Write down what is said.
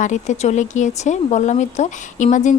বাড়িতে চলে গিয়েছে। বললামই তো, ইমাজিন।